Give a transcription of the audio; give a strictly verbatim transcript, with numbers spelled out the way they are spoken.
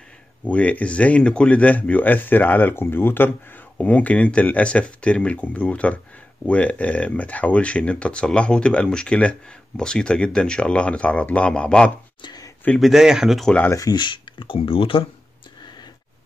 وإزاي إن كل ده بيؤثر على الكمبيوتر، وممكن أنت للأسف ترمي الكمبيوتر وما تحاولش إن أنت تصلحه، وتبقى المشكلة بسيطة جدا. إن شاء الله هنتعرض لها مع بعض. في البداية هندخل على فيش الكمبيوتر.